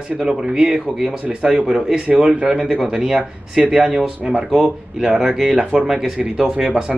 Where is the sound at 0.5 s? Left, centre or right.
Right.